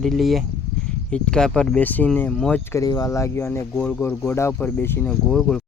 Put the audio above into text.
લઈએ. હિંચકા પર બેસીને મોજ કરવા લાગ્યો અને ગોળ ગોળ ઘોડા ઉપર બેસીને ગોળ ગોળ.